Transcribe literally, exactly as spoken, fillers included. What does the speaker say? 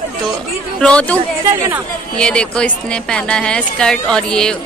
तो रो तू, ये देखो इसने पहना है स्कर्ट और ये।